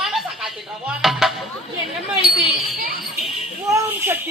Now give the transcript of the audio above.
என்னம்மா இது? ஓம் சக்தி.